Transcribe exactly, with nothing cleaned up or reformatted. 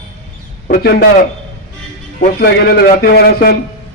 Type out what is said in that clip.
प्रचंड पोचल्या गेलेलं जातीवाद असेल.